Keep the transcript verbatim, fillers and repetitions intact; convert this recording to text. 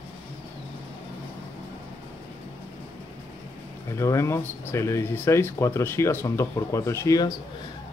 Ahí lo vemos, C L dieciséis, cuatro gigas, son dos por cuatro gigas.